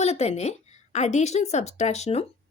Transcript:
അതുപോലെ തന്നെ അഡീഷണൽ സബ്സ്ട്രാക്ഷനും.